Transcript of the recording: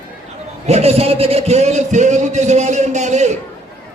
వంటశాల దగ్గర కేవలం సేవలు చేసే వాళ్ళే ఉండాలి.